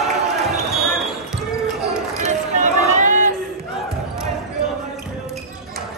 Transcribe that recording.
Let's go, Menace!